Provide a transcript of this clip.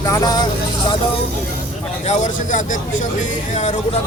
नाना जाधव या वर्षीचे अध्यक्ष मी रघुनाथ.